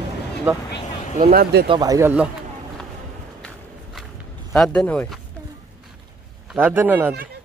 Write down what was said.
ल ल नाच्दे त भाइरल, ल नाच्दैन ओइ, नाच्दैन नाच्दैन।